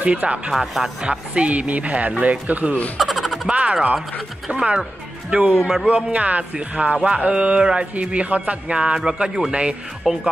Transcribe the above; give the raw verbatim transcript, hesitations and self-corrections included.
ที่จะผ่าตัดทับซีมีแผนเล็กก็คือ บ้าเหรอ ก็มาดูมาร่วมงานสื่อข่าวว่าเออรายทีวีเขาจัดงานแล้วก็อยู่ในองค์กร